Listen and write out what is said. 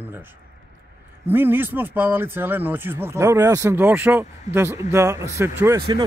Mreža. Mi nismo spavali cele noći zbog toga. Dobro, ja sam došao da se čuje sinoć.